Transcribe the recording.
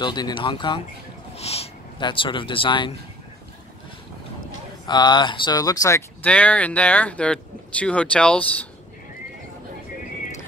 Building in Hong Kong. That sort of design. So it looks like there and there, there are two hotels.